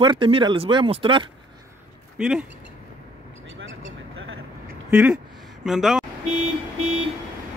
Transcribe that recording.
Fuerte, mira, les voy a mostrar. Mire. Ahí van a comentar. Mire, me andaba.